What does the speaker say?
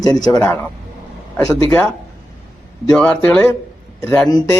ജനിച്ചവരാകണം. അത് ശ്രദ്ധിക്കുക ഉദ്യോഗാർത്ഥികളെ. 2.